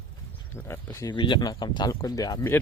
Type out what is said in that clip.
પછી બીજાના કામ ચાલુ કરી દે. આ બે.